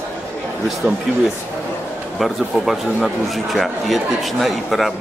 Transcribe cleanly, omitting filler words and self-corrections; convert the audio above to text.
Wystąpiły bardzo poważne nadużycia i etyczne, i prawne.